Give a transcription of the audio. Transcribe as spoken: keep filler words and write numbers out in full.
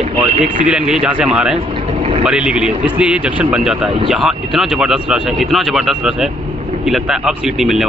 और एक सीधी लाइन गई जहाँ से हम आ रहे हैं बरेली के लिए, इसलिए ये जंक्शन बन जाता है। यहाँ इतना ज़बरदस्त रश है, इतना ज़बरदस्त रश है कि लगता है अब सीट नहीं मिलने।